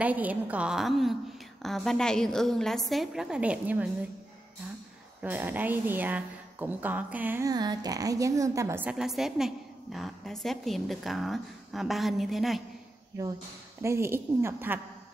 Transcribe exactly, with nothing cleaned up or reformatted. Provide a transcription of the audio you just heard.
Đây thì em có uh, Vanda uyên ương lá xếp rất là đẹp nha mọi người. Đó. Rồi ở đây thì uh, cũng có cả cả giáng hương tam bảo sắc lá xếp này. Đó, lá xếp thì em được có uh, ba hình như thế này. Rồi ở đây thì ít ngọc thạch.